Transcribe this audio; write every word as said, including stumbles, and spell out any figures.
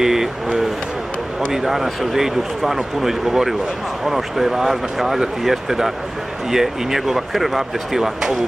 E, ovih dana se o Zejdu stvarno puno izgovorilo. Ono što je važno kazati jeste da je i njegova krv abdestila ovu